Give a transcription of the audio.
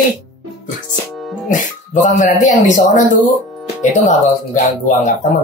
Bukan berarti yang di sono tuh itu nggak gua anggap teman.